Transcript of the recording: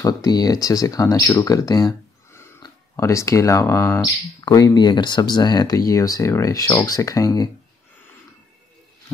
वक्त ये अच्छे से खाना शुरू करते हैं। और इसके अलावा कोई भी अगर सब्ज़ा है तो ये उसे बड़े शौक़ से खाएंगे।